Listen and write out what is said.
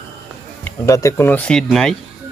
এটাতে কোনো সিড নাই।